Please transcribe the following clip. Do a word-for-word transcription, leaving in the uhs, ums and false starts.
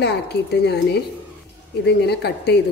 ആക്കിയിട്ട് ഞാൻ ഇതിങ്ങനെ കട്ട് ചെയ്ത്.